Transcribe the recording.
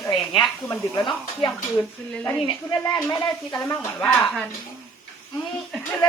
อะไรอย่างเงี้ยคือมันดึกแล้วเนาะเที่ยงคืน ขึ้นเรื่อย แล้วทีเนี้ยคือเล่นๆไม่ได้คิดอะไรมากเหมือนว่า 5,000 ขึ้น